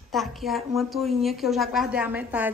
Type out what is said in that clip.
Tá aqui uma tuinha que eu já guardei a metade.